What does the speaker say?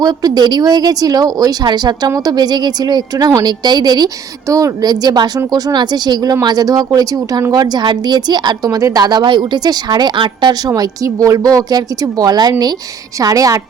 একটু দেরি হয়ে গেছিলো, ওই 7:30 মতো বেজে গেছিলো, একটু না অনেকটাই দেরি। তো যে বাসন কোসন আছে সেগুলো মাজা ধোয়া করেছি, উঠান ঘর ঝাড় দিয়েছি। আর তোমাদের দাদাভাই উঠেছে 8:30টার সময়, কি বলবো ওকে আর কিছু বলার নেই। 8:30।